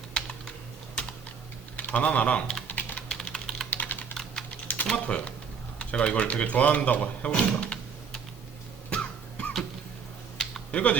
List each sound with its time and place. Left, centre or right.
0.1 s typing: centre
1.7 s speech: left
2.6 s typing: left
3.1 s typing: centre
3.7 s typing: left
4.1 s typing: centre
4.9 s speech: left
8.9 s cough: centre
10.7 s speech: left